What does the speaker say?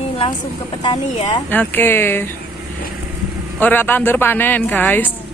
Langsung ke petani ya. Oke. Ora tandur panen, guys.